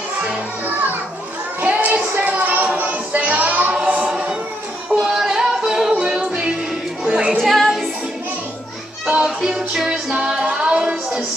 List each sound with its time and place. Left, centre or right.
1.7 s child singing: right
3.7 s choir: right
4.9 s music: centre
7.3 s music: centre
9.2 s music: centre